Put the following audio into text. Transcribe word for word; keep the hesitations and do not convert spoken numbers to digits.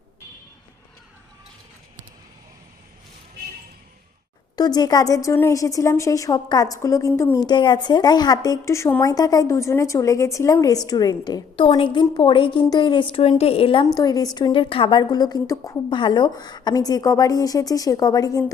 তো যে কাজের জন্য এসেছিলাম সেই সব কাজগুলো কিন্তু মিটে গেছে, তাই হাতে একটু সময় থাকায় দুজনে চলে গেছিলাম রেস্টুরেন্টে। তো অনেকদিন পরেই কিন্তু এই রেস্টুরেন্টে এলাম। তো এই রেস্টুরেন্টের খাবারগুলো কিন্তু খুব ভালো। আমি যে কবারই এসেছি সে কবারই কিন্তু।